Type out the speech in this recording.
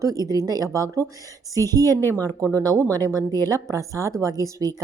ಇದರಿಂದ ಯಾವಾಗಲೂ ಸಿಹಿಯನ್ನೇ ಮಾಡಿಕೊಂಡು ನಾವು ಮನೆ ಮಂದಿ ಎಲ್ಲ ಪ್ರಸಾದವಾಗಿ ಸ್ವೀಕಾರ.